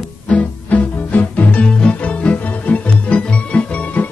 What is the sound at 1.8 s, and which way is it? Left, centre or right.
Organ, left.